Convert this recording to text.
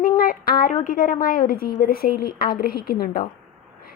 നിങ്ങൾ ആരോഗ്യകരമായ ഒരു ജീവിതശൈലി ആഗ്രഹിക്കുന്നുണ്ടോ?